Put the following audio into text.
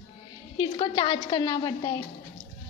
इसको चार्ज करना पड़ता है।